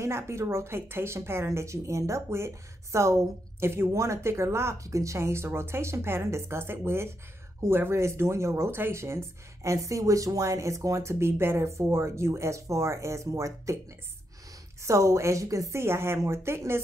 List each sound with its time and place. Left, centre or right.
0.0 s speech: right
14.8 s speech: right